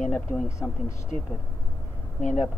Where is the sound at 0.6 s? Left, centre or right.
Left.